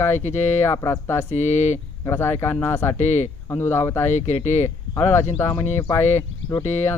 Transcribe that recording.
ऐकीजे प्रत्तासी ग्रसायकांनासाठी अनुधावताही किरीटी आळला चिंतामणी पाये लोटी.